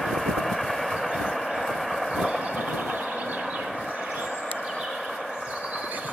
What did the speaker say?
(no speech)